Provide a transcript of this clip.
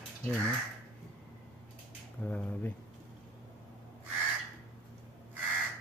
Ayun, oh. Grabe.